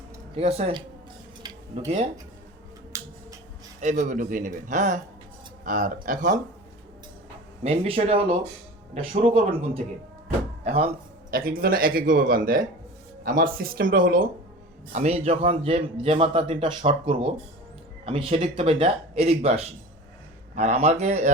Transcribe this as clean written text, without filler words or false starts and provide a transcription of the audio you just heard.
ঠিক আছে, ঢুকিয়ে এইভাবে ঢুকিয়ে নেবেন। হ্যাঁ, আর এখন মেন বিষয়টা হলো এটা শুরু করবেন কোন থেকে। এখন এক একজনে এক একভাবে বাঁধে। আমার সিস্টেমটা হলো আমি যখন যে যে মাথা তিনটা শর্ট করব আমি সেদিক থেকে বাইদা এদিক বা আসি, আর আমাকে।